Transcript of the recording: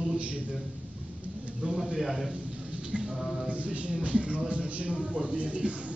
Долучити до матеріалів засвідчені належним чином копії.